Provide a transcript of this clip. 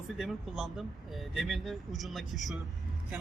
Profil demir kullandım. Demirin ucundaki şu